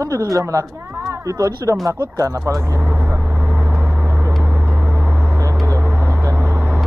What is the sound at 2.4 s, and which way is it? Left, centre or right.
Speech, right.